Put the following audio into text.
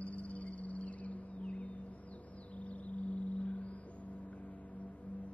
(no speech)